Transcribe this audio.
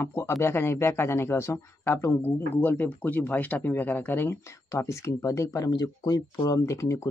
आपको अब बैक आ जाने के बाद आप लोग गूगल पे कुछ वॉइस टाइपिंग वगैरह करेंगे तो आप स्क्रीन पर देख पा रहे हैं मुझे कोई प्रॉब्लम देखने को।